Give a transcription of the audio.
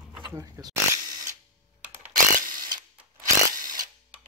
I guess.